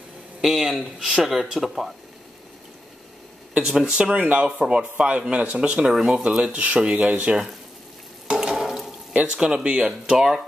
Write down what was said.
and sugar to the pot. It's been simmering now for about 5 minutes. I'm just going to remove the lid to show you guys here. It's going to be a dark